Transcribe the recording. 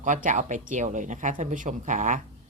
ก็จะเอาไปเจียวเลยนะคะท่านผู้ชมค่ะ